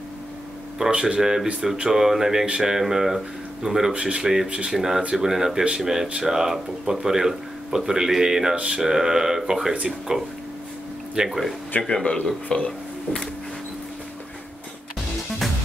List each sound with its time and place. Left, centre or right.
0.7 s speech: centre
4.7 s speech: centre
8.5 s speech: right
8.8 s speech: centre
11.2 s speech: centre
11.9 s speech: centre
12.4 s speech: left